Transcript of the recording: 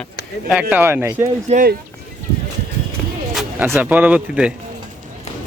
একটা হয় নাই। আচ্ছা, পরবর্তীতে।